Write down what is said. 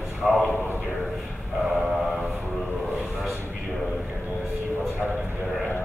How it was there through immersive video. You can see what's happening there.